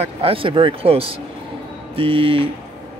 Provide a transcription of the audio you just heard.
I say very close. The